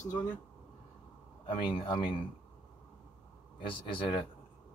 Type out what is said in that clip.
On you? I mean, is it a?